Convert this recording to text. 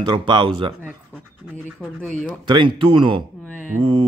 Andropausa. Ecco, mi ricordo io. 31.